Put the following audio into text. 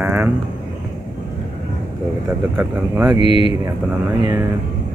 Tuh, kita dekatkan lagi. Ini apa namanya?